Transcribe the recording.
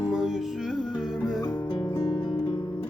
Yüzüme.